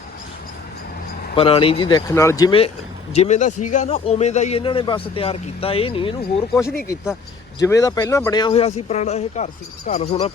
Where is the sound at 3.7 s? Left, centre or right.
Left.